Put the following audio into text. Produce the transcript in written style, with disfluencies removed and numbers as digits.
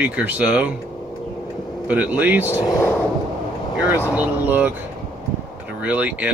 Week or so, but at least here is a little look at a really